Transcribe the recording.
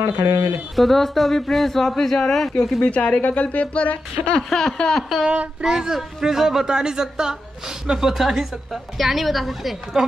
खड़े हुए मिले। तो दोस्तों अभी प्रिंस वापस जा रहा है क्योंकि बेचारे का कल पेपर है। प्रिंस मैं बता नहीं सकता, मैं बता नहीं सकता। क्या नहीं बता सकते?